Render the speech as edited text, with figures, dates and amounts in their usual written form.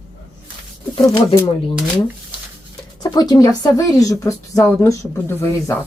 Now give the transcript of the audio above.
І проводимо лінію. Це потім я все виріжу, просто заодно, що буду вирізати.